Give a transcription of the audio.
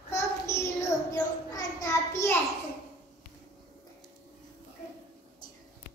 Kotki lubią na piesu.